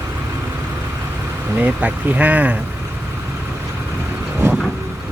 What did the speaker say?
อันนี้ตักที่ 5